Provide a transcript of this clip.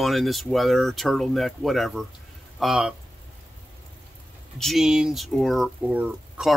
On in this weather, turtleneck, whatever, jeans or